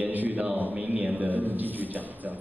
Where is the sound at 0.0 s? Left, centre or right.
Right.